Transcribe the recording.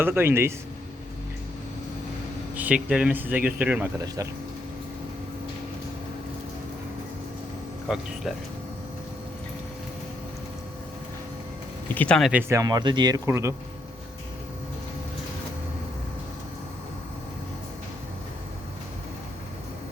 Aralık ayındayız. Çiçeklerimi size gösteriyorum arkadaşlar. Kaktüsler. İki tane fesleğen vardı. Diğeri kurudu.